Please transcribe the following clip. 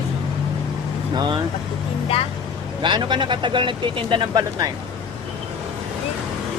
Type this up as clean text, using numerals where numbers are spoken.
No? Pagtitinda. Gaano ka nakatagal nagtitinda ng balot, Nay?